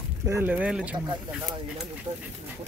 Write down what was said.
Dele, dele, chamaco.